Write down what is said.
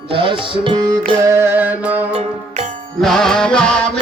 যস্মি যেন। নামামি।